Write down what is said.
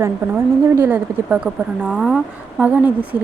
Run பண்ணுவோம். இந்த வீடியோவில் எதை பற்றி பார்க்க போகிறோன்னா, மகாநதி.